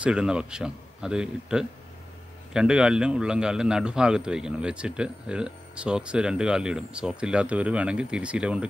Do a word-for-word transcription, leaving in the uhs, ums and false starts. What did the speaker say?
ഇടുന്ന പക്ഷം അത് ഇട്ട് രണ്ട് കാലിലും ഉള്ളം കാലിലും നടുഭാഗത്ത് വയ്ക്കണം. വെച്ചിട്ട് സോക്സ് രണ്ട് കാലിലും ഇടും. സോക്സ് ഇല്ലാത്തവർ വേണമെങ്കിൽ തിരശ്ശീല കൊണ്ട്.